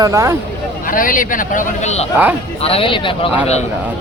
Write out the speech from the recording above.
60,000 అయిపోయినా 11 పిల్లలు. ఆ? 60,000 అయిపోయినా 11 పిల్లలు.